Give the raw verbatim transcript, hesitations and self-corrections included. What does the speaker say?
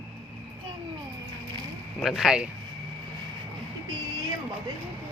เหมือนใคร พี่บีมบอกด้วยพี่